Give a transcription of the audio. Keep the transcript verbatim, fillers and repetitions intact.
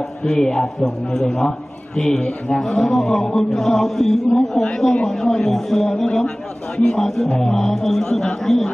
ที่อาส่งนี่เลยเนาะที่นั่ง แล้วก็ขอบคุณชาวจีนฮ่องกงไต้หวันมาเลเซียนะครับ ที่มาที่มาในสถานที่